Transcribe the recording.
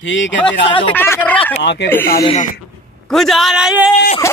ठीक है फिर आ जाओ, आके बता देना। कुछ आ रहा है।